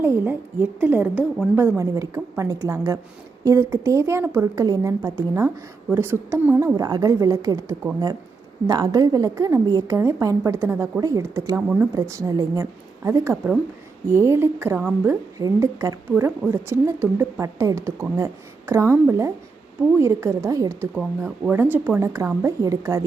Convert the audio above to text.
காலையில் 8லேருந்து 9 மணி வரைக்கும் பண்ணிக்கலாங்க. இதற்கு தேவையான பொருட்கள் என்னன்னு பார்த்தீங்கன்னா, ஒரு சுத்தமான ஒரு அகல் விளக்கு எடுத்துக்கோங்க. இந்த அகல் விளக்கு நம்ம ஏற்கனவே பயன்படுத்தினதாக கூட எடுத்துக்கலாம், ஒன்றும் பிரச்சனை இல்லைங்க. அதுக்கப்புறம் 7 கிராம்பு, 2 கற்பூரம், ஒரு சின்ன துண்டு பட்டை எடுத்துக்கோங்க. கிராம்பில் பூ இருக்கிறதா எடுத்துக்கோங்க, உடஞ்சி போன கிராம்பை எடுக்காதீங்க.